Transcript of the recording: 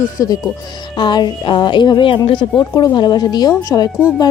সুস্থ থেকো। আর এইভাবেই আমাকে সাপোর্ট করো, ভালোবাসা দিও। সবাই খুব ভালো।